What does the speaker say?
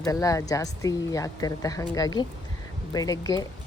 ಇದೆಲ್ಲ ಜಾಸ್ತಿ ಆಗ್ತಿರುತ್ತೆ. ಹಾಗಾಗಿ ಬೆಳಗ್ಗೆ.